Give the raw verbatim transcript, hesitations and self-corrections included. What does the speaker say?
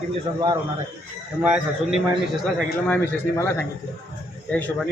तीन दिवसात वार होणार आहे. तर माझ्या सासूंनी माझ्या मिसेसला सांगितलं, माझ्या मिसेसनी मला सांगितलं, त्या हिशोबाने.